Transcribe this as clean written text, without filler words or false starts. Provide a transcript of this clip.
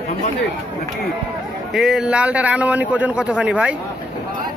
এ লালটার আনুমানিক ওজন কতখানি ভাই?